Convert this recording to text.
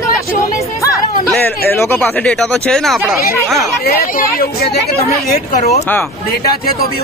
એટલે એ લોકો પાસે ડેટા તો છે ને આપણા. હા. એ તો બી એવું કહે છે કે તમે વેટ કરો. હા. ડેટા છે તો બી.